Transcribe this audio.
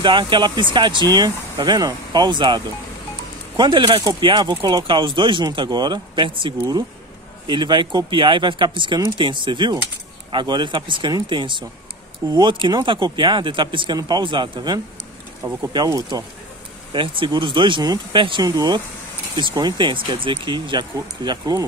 Dá aquela piscadinha, tá vendo? Pausado. Quando ele vai copiar, vou colocar os dois juntos agora, perto e seguro. Ele vai copiar e vai ficar piscando intenso, você viu? Agora ele tá piscando intenso, ó. O outro que não tá copiado, ele tá piscando pausado, tá vendo? Ó, vou copiar o outro, ó. Perto e seguro os dois juntos, pertinho do outro, piscou intenso, quer dizer que já clonou.